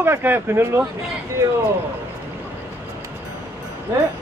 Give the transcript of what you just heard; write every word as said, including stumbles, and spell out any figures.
갈까요? 그늘로? 네.